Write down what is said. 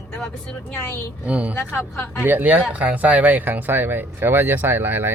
แต่ว่าไปซื้อรถใหญ่ แล้วขับ เลี้ยข้างซ้ายไว้ข้างซ้ายไว้แต่ว่าอย่าซ้ายหลายหลาย